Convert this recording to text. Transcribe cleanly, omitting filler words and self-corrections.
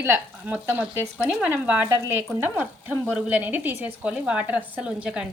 ఇలా మొత్తం ఒత్తేసుకొని మనం వాటర్ లేకుండా మొత్తం బొరుగులు అనేది తీసేసుకోవాలి. వాటర్ అస్సలు ఉంచకండి.